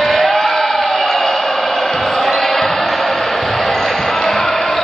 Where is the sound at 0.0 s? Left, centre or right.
Centre.